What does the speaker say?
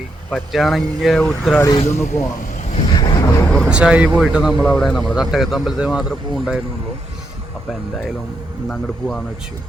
പറ്റുകയാണെങ്കിൽ ഉത്രാളിയിലൊന്ന് പോകണം. അപ്പോൾ കുറച്ചായി പോയിട്ട് നമ്മളവിടെ നമ്മൾ തട്ടകത്തമ്പലത്തിൽ മാത്രമേ പോകുണ്ടായിരുന്നുള്ളൂ. അപ്പോൾ എന്തായാലും ഇന്ന് അങ്ങോട്ട് പോകാമെന്ന് വെച്ചു.